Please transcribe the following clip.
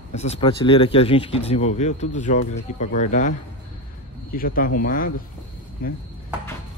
Essas prateleiras aqui a gente que desenvolveu, todos os jogos aqui para guardar. Aqui já tá arrumado, né?